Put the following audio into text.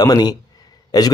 ꯑꯃꯅꯤ꯫